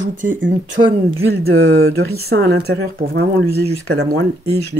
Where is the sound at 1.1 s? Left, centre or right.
Right.